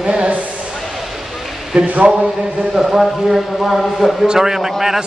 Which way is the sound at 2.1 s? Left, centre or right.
Right.